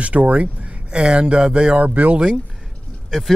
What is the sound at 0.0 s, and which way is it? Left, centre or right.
Speech, right.